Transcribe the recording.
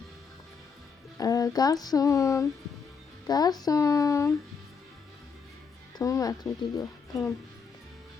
Garson. Garson. Tamam hayatım, geliyor. Tamam.